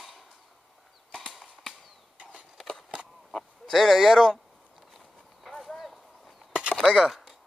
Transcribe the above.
Sí, le dieron. Venga.